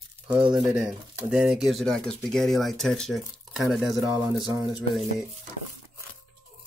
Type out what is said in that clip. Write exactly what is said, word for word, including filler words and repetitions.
Pulling it in. And then it gives it like a spaghetti-like texture. Kind of does it all on its own. It's really neat.